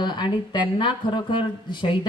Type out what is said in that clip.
आणि त्यांना खरोखर शहीद.